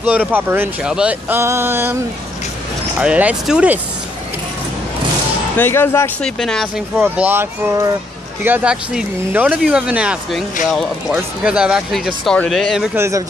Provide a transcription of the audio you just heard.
Upload a proper intro, but let's do this. Now, you guys actually been asking for a vlog for, you guys actually, none of you have been asking, well, of course, because I've actually just started it, and because I've